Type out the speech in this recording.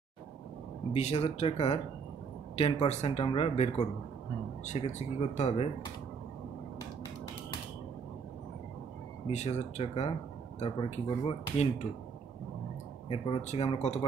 20,000 টাকার 10% আমরা বের করব। সেক্ষেত্রে কী করতে হবে, 20,000 টাকা, তারপরে কি করব, ইন্টু, এরপর হচ্ছে কি আমরা কত।